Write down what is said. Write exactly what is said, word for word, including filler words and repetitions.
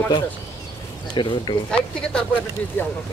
Side থেকে তারপর একটা ফ্রিজ দেওয়া হবে।